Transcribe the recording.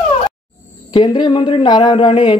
केंद्रीय मंत्री नारायण राणे.